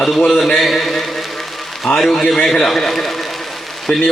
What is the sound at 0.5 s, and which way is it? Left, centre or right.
A man's voice, centre.